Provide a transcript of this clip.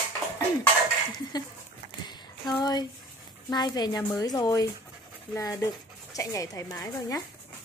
Thôi, mai về nhà mới rồi là được chạy nhảy thoải mái rồi nhá.